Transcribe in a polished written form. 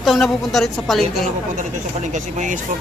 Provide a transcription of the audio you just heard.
Ito ang napupunta rito sa palengke. Ito napupunta rito sa palengke kasi may